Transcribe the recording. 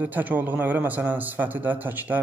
Tək olduğuna görə məsələnin sifəti də təkdə.